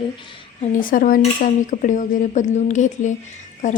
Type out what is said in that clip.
आणि सर्वांनीच आम्ही कपडे वगैरे बदलून घेतले, कारण.